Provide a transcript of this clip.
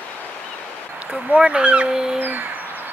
Good morning.